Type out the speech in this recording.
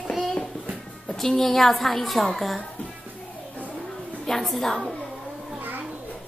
我今天要唱一首歌，《两只老虎》。